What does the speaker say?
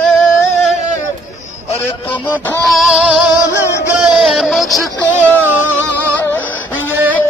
अरे तुम भूल गए मुझको ये।